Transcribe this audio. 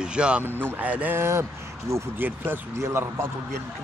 جا منهم عالم، ديال فاس وديال الرباط وديال.